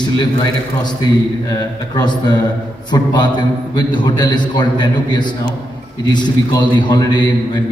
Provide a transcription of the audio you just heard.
To live right across the footpath, and with the hotel is called Danubius now. It used to be called the Holiday Inn when